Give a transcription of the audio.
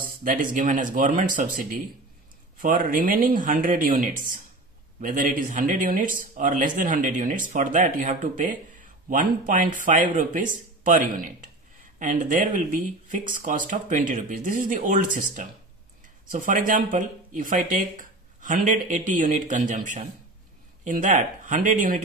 That is given as government subsidy. For remaining 100 units, whether it is 100 units or less than 100 units, for that you have to pay 1.5 rupees per unit, and there will be fixed cost of 20 rupees. This is the old system. So for example, if I take 180 unit consumption, in that 100 unit